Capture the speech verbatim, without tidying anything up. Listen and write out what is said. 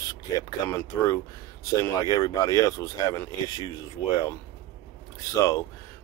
Kept coming through. Seemed like everybody else was having issues as well. So